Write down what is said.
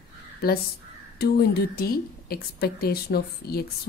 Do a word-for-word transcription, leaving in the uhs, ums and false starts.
plus two into t expectation of x.